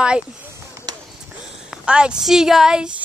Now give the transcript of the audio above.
Alright, see you guys.